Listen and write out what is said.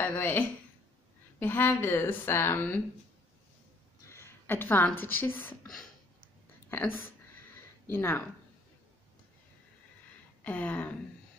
By the way. We have these advantages, yes, you know.